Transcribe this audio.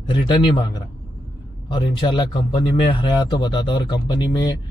Return ही मांग रहा। और इंशाल्लाह कंपनी में रहा तो बताता, और कंपनी में।